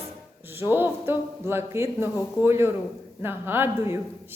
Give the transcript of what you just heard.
Жовто-блакитного кольору. Нагадую,